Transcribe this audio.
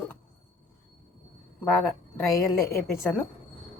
బాగా డ్రైగా వేపించాను.